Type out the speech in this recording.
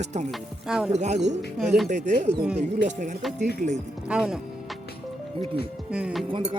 ఇస్తాం ఇది. ఇప్పుడు కాదు, ప్రజెంట్ అయితే కొంత ఇగురు వస్తాయి కనుక తీయట్లేదు. అవును. వీటిని కొంతకాలం.